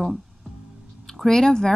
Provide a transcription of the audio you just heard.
Create a